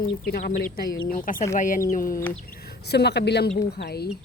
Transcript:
Yung pinakamaliit na yun, yung kasabayan nung sumakabilang buhay.